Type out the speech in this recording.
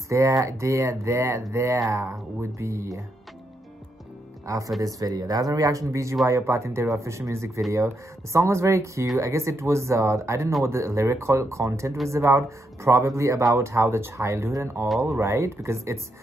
There would be for this video. That was my reaction to BGYO Patintero official music video. The song was very cute. I guess it was, I don't know what the lyrical content was about. Probably about how the childhood and all, right? Because it's